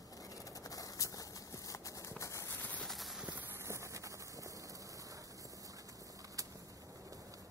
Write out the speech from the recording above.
(no speech)